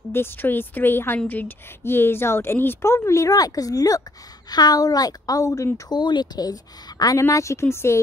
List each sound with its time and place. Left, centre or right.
0.1 s a woman's voice: left
3.3 s speech: left
5.9 s speech: left